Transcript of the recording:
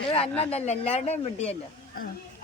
അന്നല്ലല്ലോ, എല്ലാവരുടെയും വെട്ടിയല്ലോ.